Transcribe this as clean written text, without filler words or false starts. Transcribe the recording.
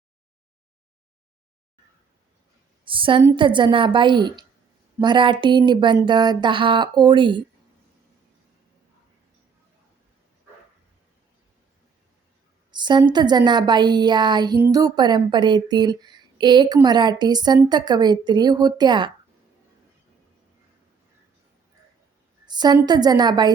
संत जनाबाई मराठी निबंध 10 ओळी. संत जनाबाई या हिंदू परंपरेतील एक मराठी संत कवयित्री होत्या. संत जनाबाई.